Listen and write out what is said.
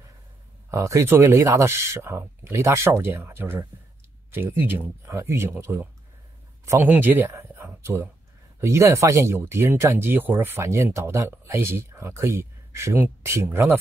啊，可以作为雷达的雷达哨舰啊，就是这个预警啊，预警的作用，防空节点啊作用。一旦发现有敌人战机或者反舰导弹来袭啊，可以使用艇上的。